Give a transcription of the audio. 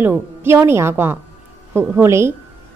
လို့ပြောနေရကွာ။ဟိုလေ။